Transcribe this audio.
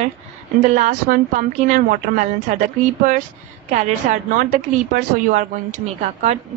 And the last one, pumpkin and watermelons are the creepers. Carrots are not the creepers, so you are going to make a cut.